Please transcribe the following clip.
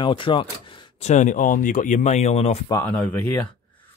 Truck. Turn it on, you've got your main on and off button over here.